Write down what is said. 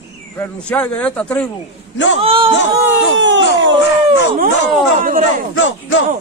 Renunciar de esta tribu. No, no, no, no, no, no, no, no.